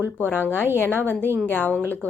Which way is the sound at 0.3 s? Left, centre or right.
Left.